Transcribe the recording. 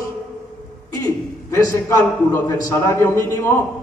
Y de ese cálculo del salario mínimo,